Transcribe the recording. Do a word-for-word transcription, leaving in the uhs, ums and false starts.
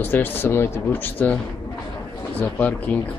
Среща са новите бурчета за паркинг.